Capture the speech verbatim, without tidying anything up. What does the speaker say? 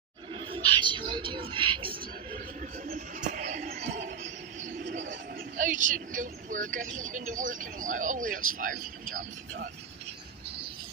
What do I do next? I should go to work. I haven't been to work in a while. Oh wait, I was fired from my job. I forgot.